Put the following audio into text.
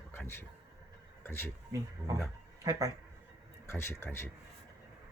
간식. 간식. 민, 민아. 하이파이. 간식, 간식.